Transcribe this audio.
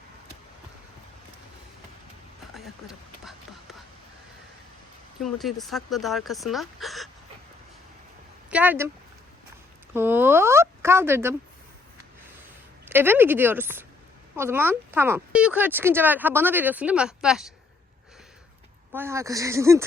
Ayaklara bak bak bak bak. Yumurtayı da sakladı arkasına. Geldim. Hop kaldırdım. Eve mi gidiyoruz? O zaman tamam. Yukarı çıkınca ver. Ha, bana veriyorsun değil mi? Ver. Vay arkadaş, elinin.